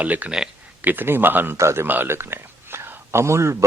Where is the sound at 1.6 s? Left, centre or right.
Right.